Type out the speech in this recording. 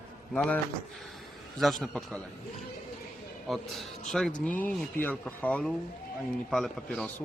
No ale zacznę po kolei. Od 3 dni nie piję alkoholu, ani nie palę papierosów.